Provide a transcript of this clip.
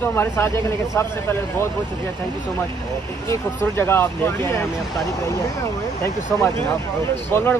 तो हमारे साथ जाएंगे, लेकिन सबसे पहले बहुत बहुत शुक्रिया, thank you so much. इतनी खूबसूरत जगह आप लेके आए, हमें अफ्तारी कराई है, thank you so much जनाब। बोलना।